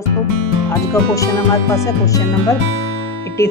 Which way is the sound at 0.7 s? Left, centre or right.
Left.